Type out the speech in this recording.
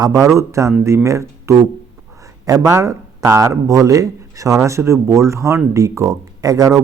আবারও চান্দিমের তোপ। এবার তার বলে সরাসরি বোল্ড হন ডিকক। 11।